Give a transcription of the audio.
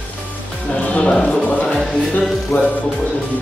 Nah, itu Pak, untuk kotornya sendiri itu buat pupuk sendiri.